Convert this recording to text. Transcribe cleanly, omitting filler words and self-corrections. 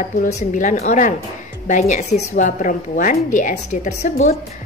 49 orang. Banyak siswa perempuan di SD tersebut.